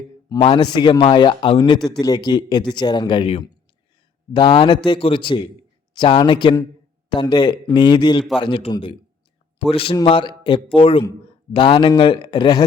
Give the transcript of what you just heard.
മാനസികമായ ഔന്നത്യത്തിലേക്ക് എത്തിച്ചേരാൻ കഴിയും. ദാനത്തെക്കുറിച്ച് ചാണക്യൻ തന്റെ നീതിയിൽ പറഞ്ഞിട്ടുണ്ട്. പുരുഷന്മാർ എപ്പോഴും ദാനങ്ങൾ.